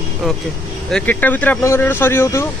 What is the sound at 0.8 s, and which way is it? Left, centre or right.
Speech, centre.